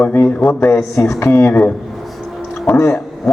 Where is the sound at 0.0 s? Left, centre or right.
Left.